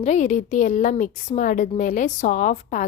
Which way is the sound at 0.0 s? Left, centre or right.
Left.